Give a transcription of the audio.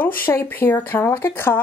Little shape here, kind of like a cup.